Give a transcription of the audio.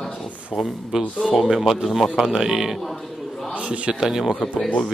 был в форме Мадана Мохана, и Шри Чайтанья Махапрабху.